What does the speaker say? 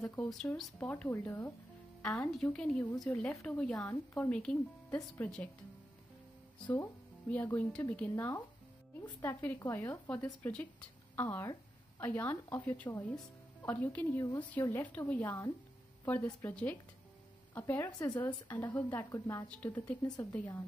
A coaster's potholder, and you can use your leftover yarn for making this project. So we are going to begin now. Things that we require for this project are a yarn of your choice, or you can use your leftover yarn for this project, a pair of scissors and a hook that could match to the thickness of the yarn.